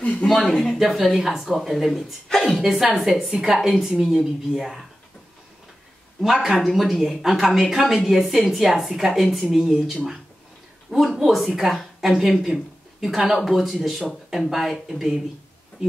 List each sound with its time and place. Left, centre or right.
0.0 s a sound: left
0.3 s a woman's voice: centre
2.2 s music: centre
2.6 s a woman's voice: centre
6.2 s a woman's voice: centre
11.1 s a woman's voice: centre